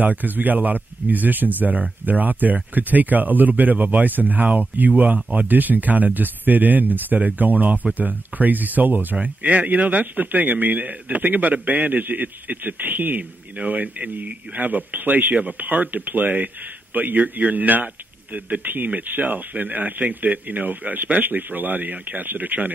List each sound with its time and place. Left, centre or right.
0.0 s speech: right